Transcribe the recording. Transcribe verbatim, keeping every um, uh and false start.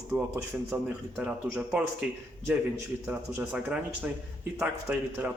Było poświęconych literaturze polskiej, dziewięć literaturze zagranicznej i tak w tej literaturze.